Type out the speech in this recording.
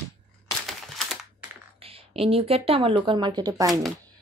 এই নিউক্যাটটা আমার লোকাল মার্কেটে পাইনি।